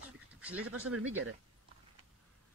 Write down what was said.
Ψηλίζε πάνω στο μυρμήγκια, ρε.